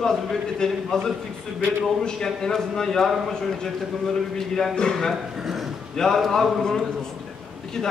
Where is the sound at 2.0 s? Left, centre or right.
Centre.